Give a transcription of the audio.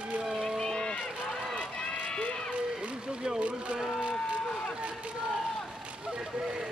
오른쪽이요, 오른쪽.